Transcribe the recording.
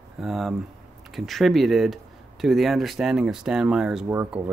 contributed to the understanding of Stanmyre's work over